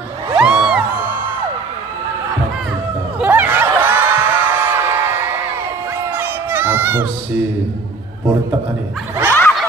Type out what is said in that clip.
Sa pagpunta. Ako si Porta, ani.